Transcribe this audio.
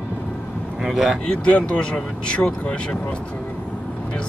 Ну да. И Дэн тоже четко вообще просто без.